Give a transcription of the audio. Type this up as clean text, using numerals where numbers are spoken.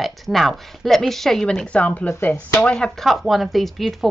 Now, let me show you an example of this. So I have cut one of these beautiful